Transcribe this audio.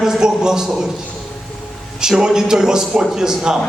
Вас Бог благословить. Сьогодні той Господь є з нами.